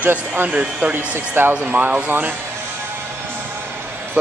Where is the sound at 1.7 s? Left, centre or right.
Right.